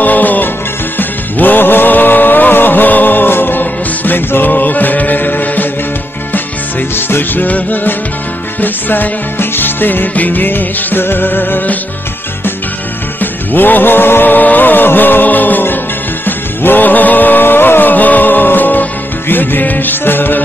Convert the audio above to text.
Oh, oh, s'mendove se çdo gjë prej saj ishte gënjeshtër. Oh, oh, oh, gënjeshtër.